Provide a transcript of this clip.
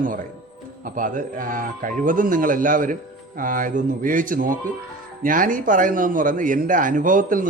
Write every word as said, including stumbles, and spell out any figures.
പറയുന്നത്. അപ്പോൾ അത് ആ, കഴിവതും നിങ്ങളെല്ലാവരും ആ, ഇതൊന്ന് ഉപയോഗിച്ച് നോക്ക്. ഞാനീ പറയുന്നതെന്ന് പറയുന്നത് എന്റെ അനുഭവത്തിൽ.